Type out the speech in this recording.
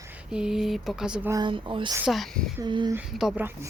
I pokazywałem OSC. Dobra.